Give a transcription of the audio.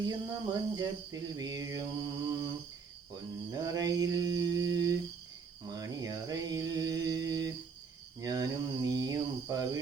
മഞ്ചത്തിൽ വീഴും. പൊന്നറയിൽ മണിയറയിൽ ഞാനും നീയും.